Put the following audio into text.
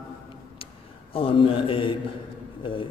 On a